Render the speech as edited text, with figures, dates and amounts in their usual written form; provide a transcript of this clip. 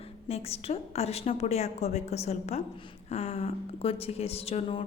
Next ಅರಿಶಿನ ಪುಡಿ ಹಾಕ್ಕೋಬೇಕು ಸ್ವಲ್ಪ. ಗೊಜ್ಜಿಗೆ ಎಷ್ಟು.